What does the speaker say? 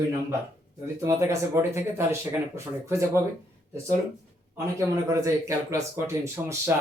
2 নম্বর। যদি তোমাদের কাছে বোর্ডে থাকে তাহলে সেখানে প্রশ্নটি খুঁজে পাবে। তো চলুন, অনেকে মনে করে যে ক্যালকুলাস কঠিন সমস্যা।